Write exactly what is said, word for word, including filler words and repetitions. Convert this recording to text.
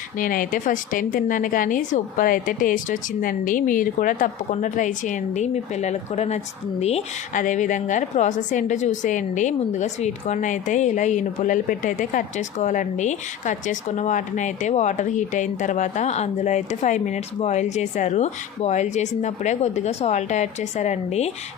నేనైతే first time తిన్నాను కానీ సూపర్ అయితే టేస్ట్ వచ్చిందండి. మీరు కూడా తప్పకుండా ట్రై చేయండి, మీ పిల్లలకు కూడా నచ్చుతుంది. అదేవిధంగా ప్రాసెస్ ఏంటో చూసేయండి. ముందుగా స్వీట్ కార్న్ అయితే ఇలా ఇనుపుల్లలు పెట్టి అయితే కట్ చేసుకోవాలండి. కట్ చేసుకున్న వాటిని అయితే వాటర్ హీట్ అయిన తర్వాత అందులో అయితే five minutes boil చేశారు. బాయిల్ చేసినప్పుడే కొద్దిగా సాల్ట్ యాడ్ చేశారండి.